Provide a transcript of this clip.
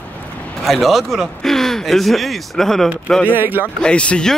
Har I løjet, gutter? Er I seriøs? No. Er det her ikke langt? Er I seriøs?